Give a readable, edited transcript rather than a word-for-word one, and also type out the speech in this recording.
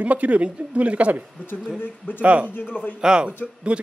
Mag ci réew mi dugal leen ci kaso bi. Bëccëg lañ lay bëccëg la ñuy jéng loxo yi. Waaw, dugal ci.